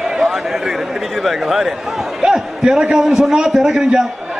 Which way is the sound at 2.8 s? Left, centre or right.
Centre.